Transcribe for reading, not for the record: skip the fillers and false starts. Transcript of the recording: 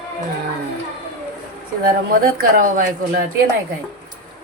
हा. ते जरा मदत करावं बायकोला, ते नाही काय.